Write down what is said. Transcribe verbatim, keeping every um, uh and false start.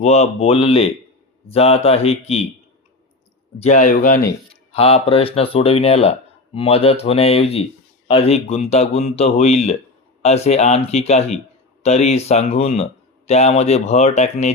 व बोलले जात आहे की ज्या योगाने हा प्रश्न सोडविण्याला मदत होण्याऐवजी अधिक गुंतागुंत होईल असे आणखी काही तरी सांगून त्यामध्ये भर टाकणे.